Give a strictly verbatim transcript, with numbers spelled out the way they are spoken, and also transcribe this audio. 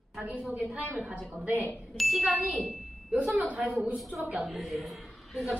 자기소개 타임을 가질 건데 시간이 여섯 명 다 해서 오십 초밖에 안 된대요. 그러니까.